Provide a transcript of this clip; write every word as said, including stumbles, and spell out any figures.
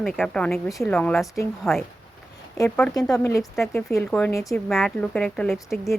মেকআপটা অনেক বেশি লং লাস্টিং হয়। এরপর কিন্তু আমি লিপসটাকে ফিল করে নিয়েছি ম্যাট লুকের একটা লিপস্টিক দিয়ে।